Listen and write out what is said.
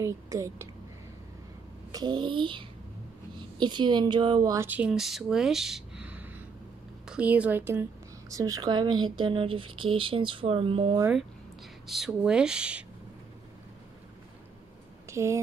Good. Okay. If you enjoy watching Swiish, please like and subscribe and hit the notifications for more Swiish. Okay,